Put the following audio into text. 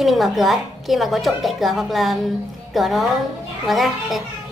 Khi mình mở cửa ấy, khi mà có trộm cậy cửa hoặc là cửa nó mở ra đây.